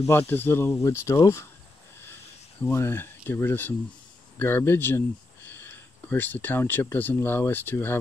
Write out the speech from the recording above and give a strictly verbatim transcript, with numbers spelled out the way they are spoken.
We bought this little wood stove. We want to get rid of some garbage, and of course the township doesn't allow us to have